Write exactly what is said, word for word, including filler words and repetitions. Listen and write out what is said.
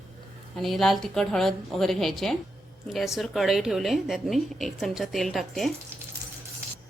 आणि लाल तिखट, हळद वगैरे घ्यायचे. गॅसवर कढई ठेवले, त्यात मी एक चमचा तेल टाकते.